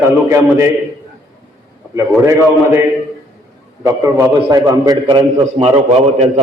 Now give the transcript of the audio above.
तालुक्यामध्ये, आपल्या घोडेगावमध्ये डॉक्टर बाबासाहेब आंबेडकरांचं स्मारक व्हावं, त्यांचा.